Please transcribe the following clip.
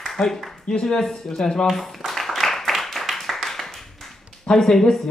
はい、ゆうしです。よろしくお願いします。大勢です。